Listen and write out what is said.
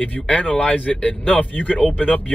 If you analyze it enough, you could open up